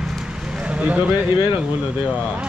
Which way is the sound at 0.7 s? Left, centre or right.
Right.